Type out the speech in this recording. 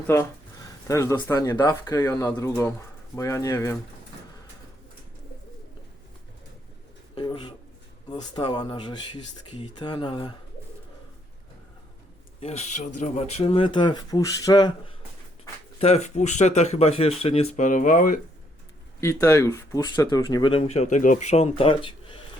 To też dostanie dawkę i ona drugą, bo ja nie wiem. Już dostała na rzęsistki i ten, ale jeszcze odrobaczymy, te wpuszczę. Te wpuszczę, te chyba się jeszcze nie sparowały. I te już wpuszczę, to już nie będę musiał tego oprzątać.